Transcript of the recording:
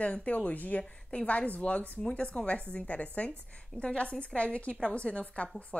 Teologia, tem vários vlogs, muitas conversas interessantes, então já se inscreve aqui para você não ficar por fora.